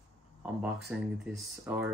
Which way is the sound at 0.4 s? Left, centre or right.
Centre.